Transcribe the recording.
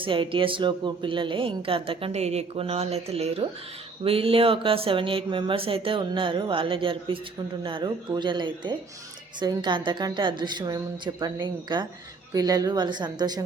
8 years లోపు పిల్లలే, ఇంకా అంతకంటే ఏజ్ ఎక్కువ ఉన్న వాళ్ళు అయితే లేరు. వీళ్ళే ఒక 7-8 మెంబర్స్ అయితే ఉన్నారు, వాళ్ళే జరిపించుకుంటున్నారు పూజలు అయితే. సో ఇంకా అంతకంటే అదృష్టం ఏముంది చెప్పండి. ఇంకా పిల్లలు వాళ్ళ సంతోషం.